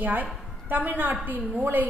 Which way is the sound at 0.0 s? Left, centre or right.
Right.